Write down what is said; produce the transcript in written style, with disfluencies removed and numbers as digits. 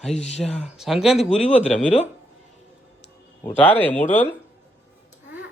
అయ్యా, సంక్రాంతి గురికి పోతురా మీరు? రారే 3 రోజులు?